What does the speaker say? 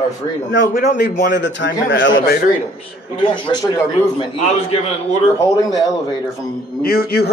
Our freedom. No, we don't need one at a time in the elevator. Freedoms. You can't restrict our movement either. I was given an order. You're holding the elevator from moving. You.